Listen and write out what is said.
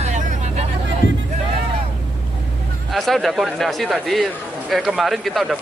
Saya udah koordinasi tadi, kemarin kita udah.